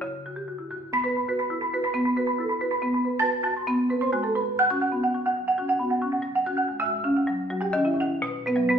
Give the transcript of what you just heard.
(no speech)